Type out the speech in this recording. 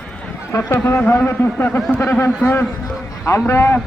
স্বেচ্ছাসেবক ভাইদের দৃষ্টি আকর্ষণ করে বলছি, আমরা।